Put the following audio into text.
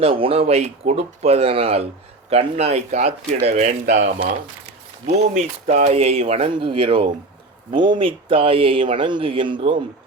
உணவை கொடுப்பதனால் கண்ணாய் காத்திட வேண்டாமா? பூமித்தாயை வணங்குகிறோம், பூமித்தாயை வணங்குகின்றோம்.